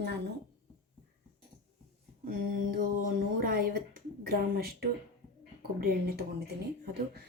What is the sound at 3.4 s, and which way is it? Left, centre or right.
Speech, right.